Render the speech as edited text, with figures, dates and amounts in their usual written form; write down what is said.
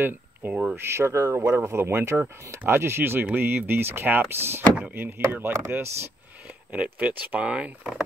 Or sugar or whatever for the winter, I just usually leave these caps, you know, in here like this, and it fits fine.